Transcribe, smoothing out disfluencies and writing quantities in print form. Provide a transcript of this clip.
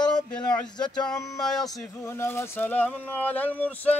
رب العزة عما يصفون وسلام على المرسلين.